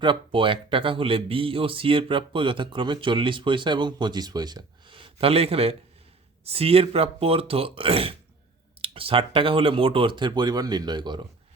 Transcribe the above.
প্রাপ্য 1 টাকা হলে বি ও সি এর প্রাপ্য যথাক্রমে 40 পয়সা এবং 25 পয়সা। তাহলে এখানে সি এর প্রাপ্য অর্থ 60 টাকা হলে মোট অর্থের পরিমাণ নির্ণয় করো।